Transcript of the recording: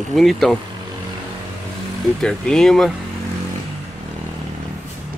Bonitão. Interclima.